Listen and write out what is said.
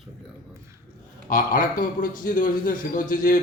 আর আরেকটা ব্যাপার হচ্ছে যে দেবাশিস, সেটা হচ্ছে যে